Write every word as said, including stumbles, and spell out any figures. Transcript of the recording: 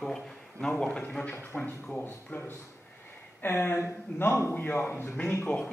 Now we're pretty much at twenty cores plus. And now we are in the many core.